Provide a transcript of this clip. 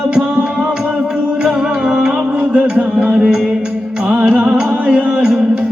ഭാവസുരാമൃതധാരേ ആരായാലും.